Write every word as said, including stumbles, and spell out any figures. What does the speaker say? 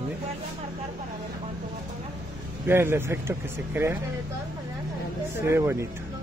Vean el efecto que se crea. Se ve bonito.